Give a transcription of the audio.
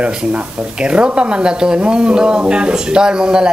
Próxima, porque ropa manda todo el mundo, sí. Todo el mundo la